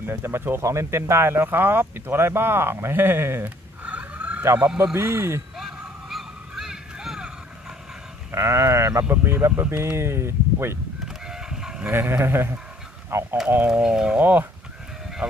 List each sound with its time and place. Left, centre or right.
0.0 s speech: right
3.4 s fowl: right
4.9 s speech: right
5.6 s a sound: centre
8.3 s speech: right
11.1 s chicken: centre
11.9 s speech: right
13.8 s speech: centre
14.2 s speech: right